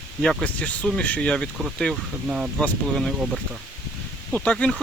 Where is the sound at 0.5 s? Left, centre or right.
Left.